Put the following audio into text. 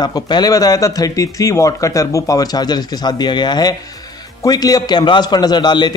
आपको पहले बताया था 33 वॉट का turbo power charger इसके साथ दिया गया है। क्विकली अब कैमराज पर नजर डाल लेते।